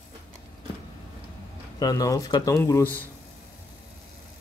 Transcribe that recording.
Pra não ficar tão grosso.